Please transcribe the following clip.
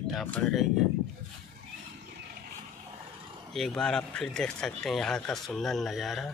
पड़ रही है। एक बार आप फिर देख सकते हैं यहाँ का सुंदर नज़ारा।